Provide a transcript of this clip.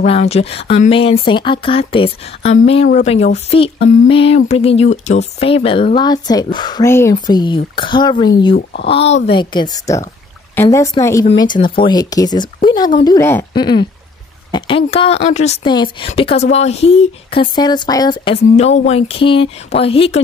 Around you, a man saying, I got this, a man rubbing your feet, a man bringing you your favorite latte, praying for you, covering you, all that good stuff. And let's not even mention the forehead kisses. We're not going to do that. Mm-mm. And God understands, because while he can satisfy us as no one can, while he can